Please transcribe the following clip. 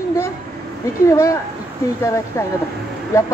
でできれば行っていただきたいなと。やっぱ。